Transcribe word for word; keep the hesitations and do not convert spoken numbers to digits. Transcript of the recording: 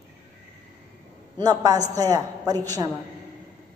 ન પાસ થયા પરીક્ષામાં.